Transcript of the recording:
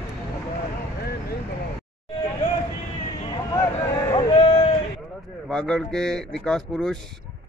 Vagad के विकास पुरुष।